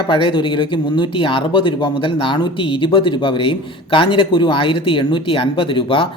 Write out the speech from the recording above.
പഴയത് 1 കിലോയ്ക്ക് 360 രൂപ മുതൽ 420 രൂപ വരെയും, കാഞ്ഞിരക്കുരു 1850 രൂപ.